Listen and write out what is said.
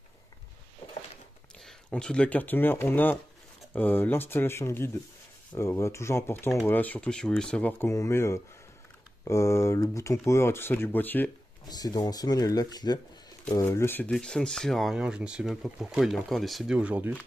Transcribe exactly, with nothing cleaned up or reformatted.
En dessous de la carte mère, on a euh, l'installation de guide. Euh, voilà, toujours important, voilà, surtout si vous voulez savoir comment on met euh, euh, le bouton power et tout ça du boîtier. C'est dans ce manuel-là qu'il est. Euh, le C D, ça ne sert à rien, je ne sais même pas pourquoi il y a encore des C D aujourd'hui.